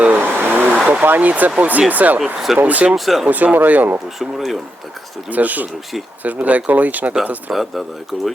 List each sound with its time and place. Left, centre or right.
0.0 s vehicle: right
1.0 s speech: right
2.1 s speech: centre
2.6 s speech: right
2.9 s speech: centre
3.2 s speech: right
4.2 s speech: centre
5.3 s speech: right
7.5 s speech: centre